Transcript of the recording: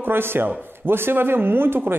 Cross-sell. Você vai ver muito cross.